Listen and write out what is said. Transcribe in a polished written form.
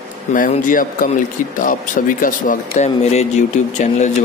मैं हूं जी आपका मलकीत, आप सभी का स्वागत है मेरे YouTube channel.